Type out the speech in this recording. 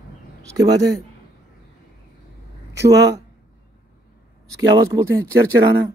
उसके बाद है चूहा, इसकी आवाज़ को बोलते हैं चरचराना।